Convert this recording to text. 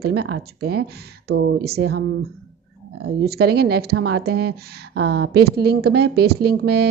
में आ चुके हैं, तो इसे हम यूज करेंगे। नेक्स्ट हम आते हैं पेस्ट लिंक में। पेस्ट लिंक में।